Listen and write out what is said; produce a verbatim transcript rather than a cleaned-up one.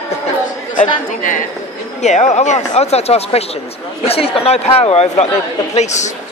You're standing there. Yeah, I, I, yes. I'd like to ask questions. He said he's got no power over like the, the police.